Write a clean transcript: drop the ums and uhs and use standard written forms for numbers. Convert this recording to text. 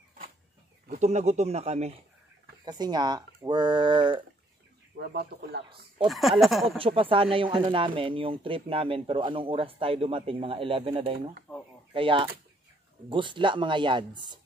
Gutom na gutom na kami. Kasi nga, we're about to collapse. Alas 8 pa sana yung ano namin, yung trip namin. Pero anong oras tayo dumating? Mga 11 na tayo, no? Oo. Kaya, gusla mga yads.